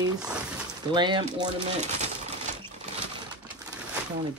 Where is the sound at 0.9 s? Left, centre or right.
Centre.